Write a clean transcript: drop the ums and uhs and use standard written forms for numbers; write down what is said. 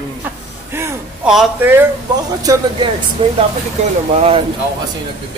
Ate, bakit siya nag-explain? Dapat ikaw naman. Ako kasi.